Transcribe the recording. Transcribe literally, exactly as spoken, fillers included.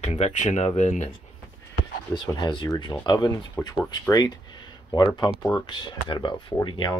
Convection oven, and this one has the original oven, which works great. Water pump works. I got about forty gallons.